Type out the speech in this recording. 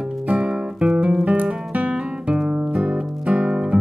(no speech)